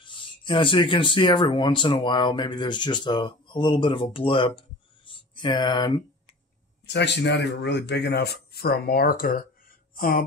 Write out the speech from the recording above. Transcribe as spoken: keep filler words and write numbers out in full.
Yeah, so you can see every once in a while, maybe there's just a, a little bit of a blip, and it's actually not even really big enough for a marker. Uh,